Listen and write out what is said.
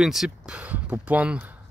Принцип, по план.